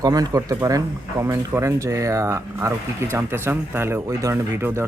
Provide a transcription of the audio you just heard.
Comment করতে পারেন, comment করেন যে আরও কী কী জানতে চান, তাহলে ওই ধরনের ভিডিও দেওয়ার।